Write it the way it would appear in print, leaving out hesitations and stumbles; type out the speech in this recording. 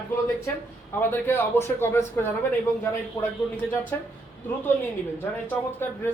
গুলো দেখছেন আমাদেরকে অবশ্যই কমেন্টস করে জানাবেন এবং যারা এই প্রোডাক্টগুলো নিতে চাচ্ছেন দ্রুত নিয়ে নেবেন। যারা এই চমৎকার ড্রেস।